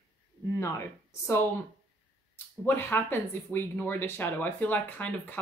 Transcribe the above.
No. So what happens if we ignore the shadow? I feel like kind of